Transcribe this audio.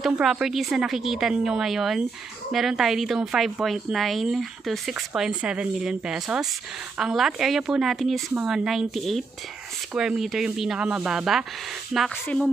Itong properties na nakikita nyo ngayon, meron tayo ditong 5.9 to 6.7 million pesos. Ang lot area po natin is mga 98 square meter yung pinakamababa. Maximum